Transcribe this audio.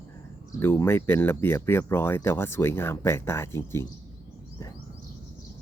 ดูไม่เป็นระเบียบเรียบร้อย แต่ว่าสวยงามแปลกตาจริงๆ